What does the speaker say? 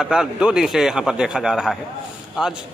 लगातार 2 दिन से यहाँ पर देखा जा रहा है। आज।